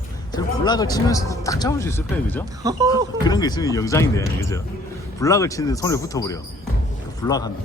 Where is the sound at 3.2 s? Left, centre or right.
Centre.